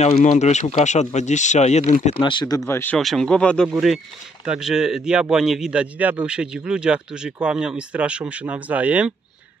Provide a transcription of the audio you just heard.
Mądrość Łukasza 21, 15 do 28. Głowa do góry. Także diabła nie widać. Diabeł siedzi w ludziach, którzy kłamią i straszą się nawzajem.